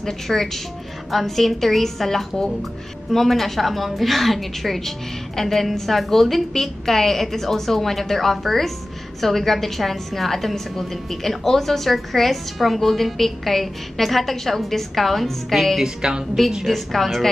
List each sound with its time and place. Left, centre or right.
0.0 s a woman's voice: centre
15.8 s a woman's voice: right
16.6 s a woman's voice: centre